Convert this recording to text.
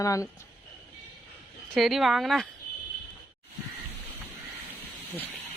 நான். சரி வாங்கினா.